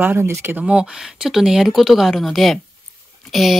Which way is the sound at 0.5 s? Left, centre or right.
Centre.